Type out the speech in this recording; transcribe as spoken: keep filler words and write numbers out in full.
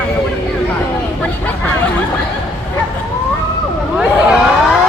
วันนี้ไม่ถ่าย